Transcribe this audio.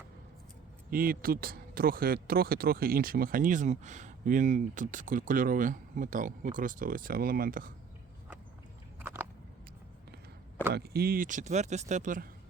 І тут трохи інший механізм. Він тут кольоровий метал використовується в елементах. Так, і четвертий степлер.